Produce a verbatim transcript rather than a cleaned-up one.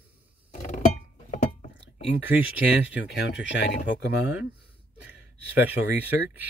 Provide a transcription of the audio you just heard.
Increased chance to encounter shiny Pokemon. Special research.